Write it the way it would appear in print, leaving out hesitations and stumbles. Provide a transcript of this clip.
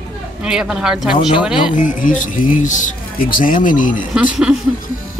Are you having a hard time chewing it? No, he's examining it.